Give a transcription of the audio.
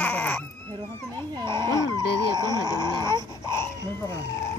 फिर वहाँ पे नहीं है। कौन डेरी है, कौन है? नहीं पकड़ा।